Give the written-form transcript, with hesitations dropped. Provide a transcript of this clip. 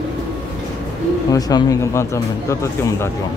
我小明个马咱们多多点大点。